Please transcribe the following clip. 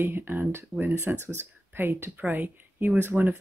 And in a sense was paid to pray. He was one of